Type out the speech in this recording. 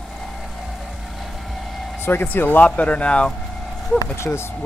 So I can see it a lot better now. Make sure this